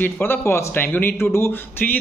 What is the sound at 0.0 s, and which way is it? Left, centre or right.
Speech, left.